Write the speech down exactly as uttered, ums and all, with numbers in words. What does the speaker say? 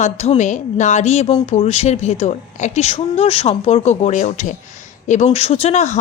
মাধ্যমে নারী এবং পুরুষের ভেতর একটি সুন্দর সম্পর্ক গড়ে ওঠে এবং সূচনা।